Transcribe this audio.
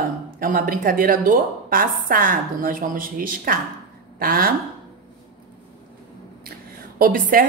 É uma brincadeira do passado. Nós vamos riscar, tá? Observe.